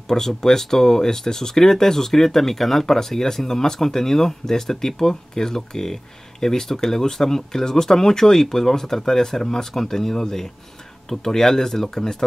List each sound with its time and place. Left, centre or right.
0.1 s speech: centre